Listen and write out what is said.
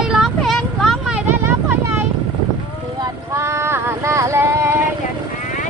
ร้องเพลงร้องใหม่ได้แล้วพ่อใหญ่ เดือนห้าหน้าแรง